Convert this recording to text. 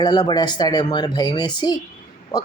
పడేస్తాడేమో అని భయమేసి. ఒక